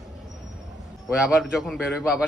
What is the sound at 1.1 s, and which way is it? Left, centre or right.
A man's voice, centre.